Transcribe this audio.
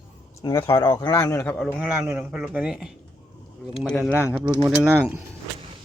มันก็ถอดออกข้างล่างด้วยนะครับเอาลงข้างล่างด้วยนะพัดลมตัวนี้ ลงมาด้านล่างครับลงมาด้านล่าง